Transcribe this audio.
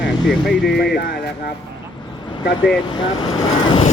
เสียงไม่ดี ไม่ได้แล้วครับ กระเด็นครับ